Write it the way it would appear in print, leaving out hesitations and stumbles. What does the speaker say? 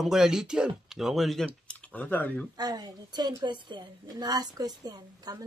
I'm gonna detail. No, I'm gonna detail. I'm telling you. Alright, the 10th question. The last question. Come.